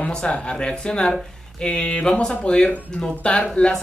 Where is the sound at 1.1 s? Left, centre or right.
Centre.